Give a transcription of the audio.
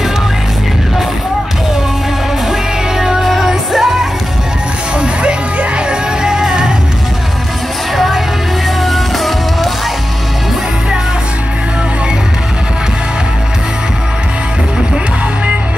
Situation. We lose it. I'm beginning to try a new life without you. But the moment.